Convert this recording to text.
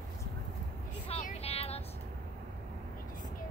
He's honking at us. You just scared.